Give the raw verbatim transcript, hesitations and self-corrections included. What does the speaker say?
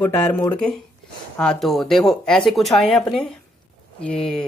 Tyre मोड़ के। हाँ तो देखो ऐसे कुछ आए हैं अपने ये।